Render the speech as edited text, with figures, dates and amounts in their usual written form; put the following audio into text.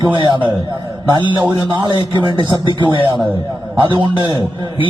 നല്ല ഒരു നാളേക്ക് വേണ്ടി ശബ്ദിക്കുകയാണ്. അതുകൊണ്ട് ഈ